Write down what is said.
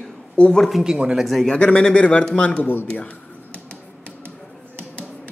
Over thinking होने लग जाएगी। अगर मैंने मेरे वर्तमान को बोल दिया।